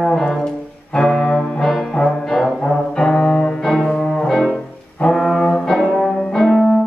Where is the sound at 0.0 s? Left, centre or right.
Centre.